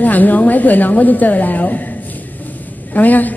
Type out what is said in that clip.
ถามน้องไหมเผื่อน้องก็จะเจอแล้ว เอาไหมคะ?